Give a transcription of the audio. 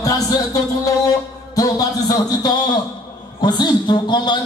Káṣẹ́ tó tún lówó tó bá ti sọ òtítọ́ kò sí ìtò kan máa ń.